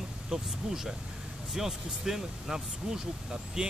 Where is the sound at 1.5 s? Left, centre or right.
Centre.